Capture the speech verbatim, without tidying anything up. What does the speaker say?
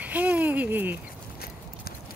Hey!